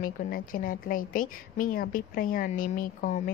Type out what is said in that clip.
మీకు నచ్చినట్లయితే మీ అభిప్రాయాన్ని మీ కామెంట్.